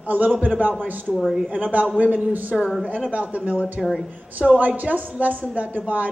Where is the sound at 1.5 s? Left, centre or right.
Right.